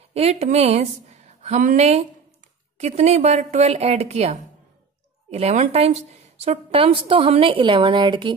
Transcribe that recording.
It means हमने कितनी बार 12 add किया? 11 times. So terms तो हमने 11 ऐड की।